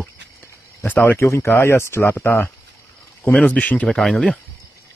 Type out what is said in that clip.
Nesta hora aqui eu vim cá e as tilápia tá comendo os bichinhos que vai caindo ali.